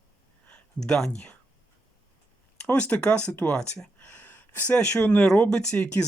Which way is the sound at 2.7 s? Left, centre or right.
Centre.